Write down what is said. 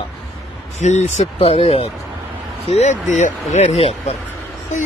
في supérette، في يدي غير هيك برك.